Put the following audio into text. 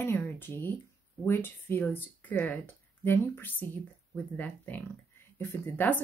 Energy which feels good, then you proceed with that thing. If it doesn't